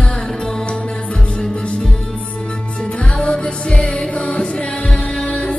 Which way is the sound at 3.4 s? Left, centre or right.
Left.